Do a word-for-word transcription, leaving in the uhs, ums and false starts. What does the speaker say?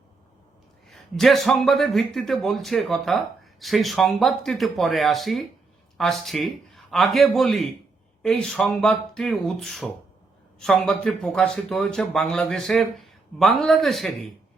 যে সংবাদের ভিত্তিতে বলছে কথা, সেই সংবাদটিতে পরে আসি আসছি। আগে বলি এই সংবাদটির উৎস। সংবাদটি প্রকাশিত হয়েছে বাংলাদেশের বাংলাদেশেরই।